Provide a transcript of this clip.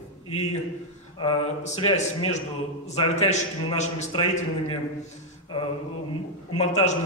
И связь между заказчиками нашими строительными, монтажными.